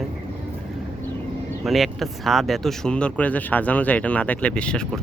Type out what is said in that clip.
মানে একটা ছাদ এত সুন্দর করে যে সাজানো যায়, এটা না দেখলে বিশ্বাস করতে।